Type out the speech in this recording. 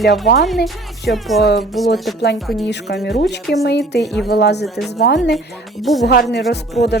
Ванни, щоб було тепленько ніжками ручки мити і вилазити з ванни. Був гарний розпродаж.